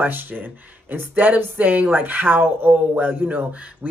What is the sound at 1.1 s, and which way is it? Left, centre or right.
Speech, right.